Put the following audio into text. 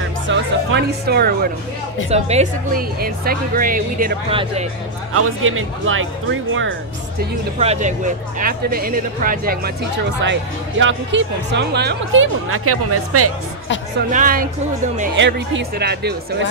So it's a funny story with them. So basically, in second grade, we did a project. I was given like 3 worms to use the project with. After the end of the project, my teacher was like, y'all can keep them. So I'm like, I'm gonna keep them. And I kept them as pets. So now I include them in every piece that I do. So it's